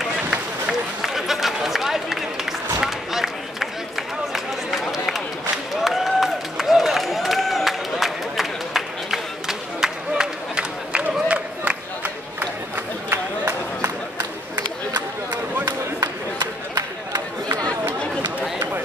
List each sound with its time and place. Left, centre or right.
0.7 s run: centre
2.8 s a sound: centre
4.3 s run: centre
5.8 s a sound: centre
11.2 s crowd: right
12.0 s run: right